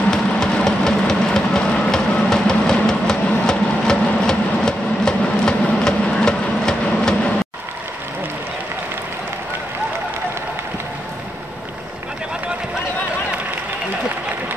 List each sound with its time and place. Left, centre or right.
0.1 s vehicle: centre